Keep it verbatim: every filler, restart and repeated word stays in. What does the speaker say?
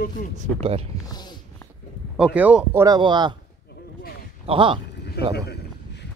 Super. Ok, au, au revoir. Aha, là-bas.